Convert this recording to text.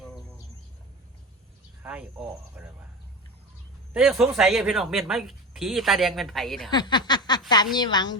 ไข้อ้อไปแล้วว่าแต่ยังสงสัยอยู่พี่น้องเม่นไหมผีตาแดงเป็นไผเนี่ย สามยี่หวัง